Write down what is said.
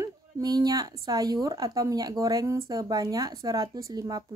minyak sayur atau minyak goreng sebanyak 150